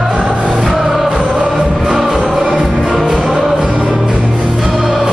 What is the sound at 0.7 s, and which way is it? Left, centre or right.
Music, centre.